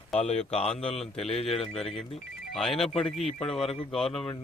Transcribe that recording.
వాళ్ళ యొక్క ఆందోళన తెలియజేయడం జరిగింది. అయినప్పటికీ ఇప్పటి వరకు గవర్నమెంట్.